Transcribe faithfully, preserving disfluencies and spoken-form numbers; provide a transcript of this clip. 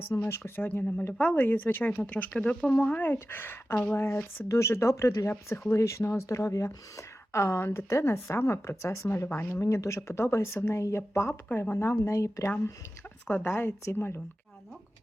Мишку сьогодні намалювала, їй, звичайно, трошки допомагають, але це дуже добре для психологічного здоров'я дитини саме процес малювання. Мені дуже подобається, в неї є папка, і вона в неї прям складає ці малюнки.